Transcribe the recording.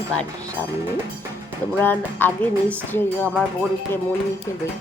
বাড়ির সামনে। তোমরা আগে নিশ্চয়ই আমার বোনকে মুন্নিকে।